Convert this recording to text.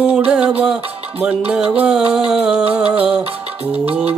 மூடவா மன்னவா. ஓ.